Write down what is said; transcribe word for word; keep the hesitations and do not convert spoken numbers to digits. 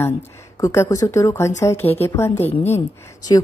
국가고속도로 건설 계획에 포함되어 있는 주요.